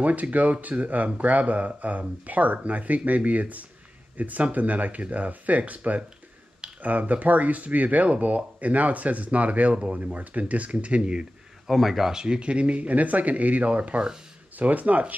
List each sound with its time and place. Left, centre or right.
0.0 s speech: right
11.6 s speech: centre
12.1 s speech: centre; by 15.1 s right